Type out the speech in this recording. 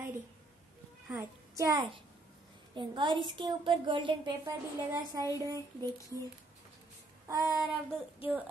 हाँ, 4 रिंग। और इसके ऊपर गोल्डन पेपर भी लगा साइड में, देखिए। और अब जो।